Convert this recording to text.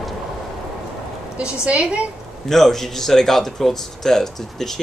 Did she say anything? No, she just said I got the results of the test. Did she?